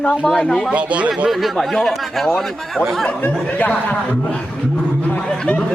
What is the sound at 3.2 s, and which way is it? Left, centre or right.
Speech, left.